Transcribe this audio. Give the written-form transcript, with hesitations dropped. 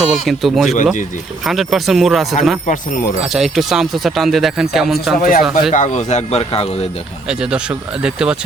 সবল কিন্তু মহিষগুলো। জি। 100% মুর্রা আছে তো না? 100% মোরা। আচ্ছা, একটু চামচা টান দিয়ে দেখেন কেমন চামচা আছে। একবার কাগজ, একবার কাগজে দেখেন। এই যে দর্শক দেখতে পাচ্ছেন।